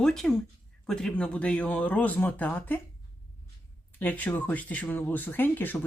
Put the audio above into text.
Потім потрібно буде його розмотати. Якщо ви хочете, щоб воно було сухеньке, щоб